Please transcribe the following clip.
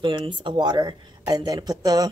Spoons of water, and then put the